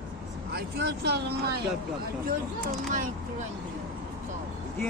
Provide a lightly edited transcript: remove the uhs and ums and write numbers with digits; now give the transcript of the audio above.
А что Салмай? А что Салмай? Где?